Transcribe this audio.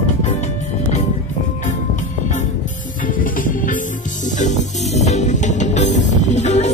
(no speech)